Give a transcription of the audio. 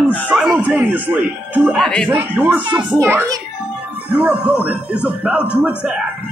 Simultaneously to activate your support. Your opponent is about to attack.